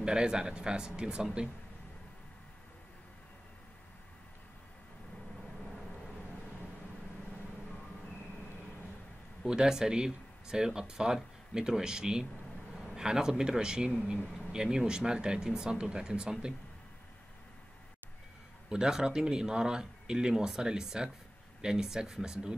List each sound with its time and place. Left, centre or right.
0.0 s speech: centre
9.4 s speech: centre
18.7 s speech: centre